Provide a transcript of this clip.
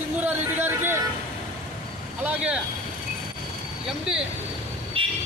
సింధూరారెడ్డి గారికి, అలాగే ఎండి.